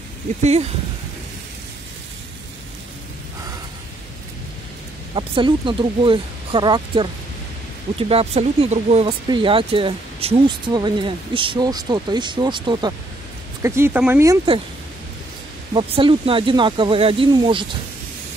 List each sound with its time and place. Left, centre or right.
0.4 s speech: right
5.1 s speech: right
8.1 s speech: right
15.7 s speech: right